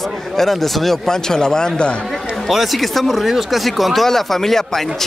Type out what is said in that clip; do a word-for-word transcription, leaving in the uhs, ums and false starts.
Eran de Sonido Pancho a la banda. Ahora sí que estamos reunidos casi con toda la familia Panchera.